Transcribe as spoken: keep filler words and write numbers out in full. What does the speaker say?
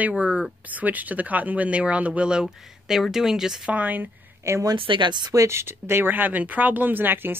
They were switched to the cottonwood and they were on the willow, they were doing just fine. And once they got switched, they were having problems and acting